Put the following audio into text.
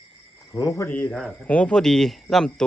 หูพอดีนะ หูพอดีลำโต